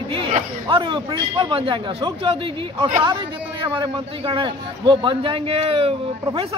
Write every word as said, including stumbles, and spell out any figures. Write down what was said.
जी, और प्रिंसिपल बन जाएंगे अशोक चौधरी जी, और सारे जितने हमारे मंत्रीगण हैं वो बन जाएंगे प्रोफेसर।